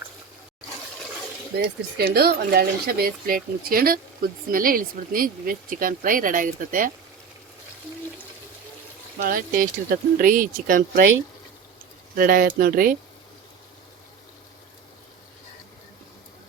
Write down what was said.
ಬೇಯಿಸ್ ತಿರ್ಸ್ಕೊಂಡು 1-2 ನಿಮಿಷ ಬೇಯಿಸ್ ಪ್ಲೇಟ್ ಮುಚ್ಕೊಂಡು ಕುದಿಸ್ಮೇಲೆ ಇಳಿಸ್ಬಿಡ್ತೀನಿ. Best chicken fry ready ಆಗಿರ್ತತೆ. ಭಾಳ ಟೇಸ್ಟ್ ಇರ್ತೈತೆ ನೋಡ್ರಿ. ಈ chicken fry ready ಆಗೈತೆ ನೋಡ್ರಿ.